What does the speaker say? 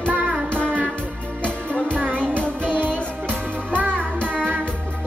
Mama, cât mă mai iubesc, mama.